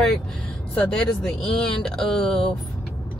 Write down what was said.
So that is the end of.